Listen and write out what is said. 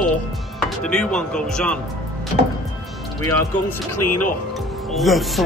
The new one goes on. We are going to clean up all the